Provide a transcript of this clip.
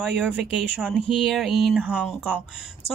Your vacation here in Hong Kong. So